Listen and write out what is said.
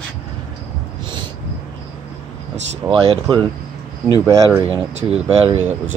Well, I had to put a new battery in it too. The battery that was